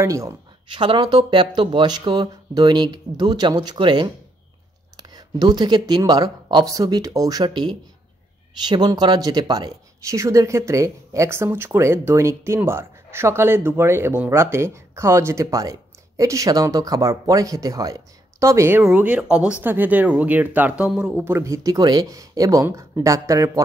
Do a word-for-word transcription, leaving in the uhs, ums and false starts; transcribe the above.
নিয়ম সাধারণত প্রাপ্তবয়স্ক দৈনিক দু চামচ করে দু থেকে তিনবার অপসোভিট ঔষধটি সেবন করা যেতে পারে। শিশুদের ক্ষেত্রে এক চামচ করে দৈনিক তিনবার সকালে, দুপুরে এবং রাতে খাওয়া যেতে পারে। এটি সাধারণত খাবার পরে খেতে হয়। তবে রোগীর অবস্থাভেদে, রোগীর তারতম্যের উপর ভিত্তি করে এবং ডাক্তারের।